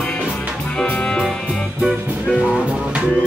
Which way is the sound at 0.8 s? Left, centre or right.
Left.